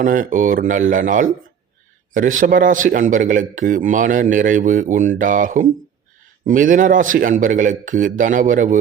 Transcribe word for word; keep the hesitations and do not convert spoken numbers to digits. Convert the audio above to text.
ஓர் நல்ல நாள். ரிஷபராசி அன்பர்களுக்கு மன நிறைவு உண்டாகும். மிதுனராசி அன்பர்களுக்கு தனவரவு.